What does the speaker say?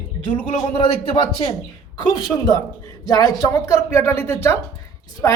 জুলগুলো বন্ধুরা দেখতে পাচ্ছেন, খুব সুন্দর। যারা এই চমৎকার পেয়ারটা নিতে চান।